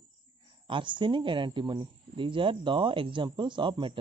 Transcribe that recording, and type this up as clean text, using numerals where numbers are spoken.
Arsenic and antimony. These are the examples of metal.